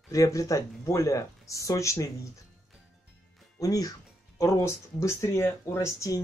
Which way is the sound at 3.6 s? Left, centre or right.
Left.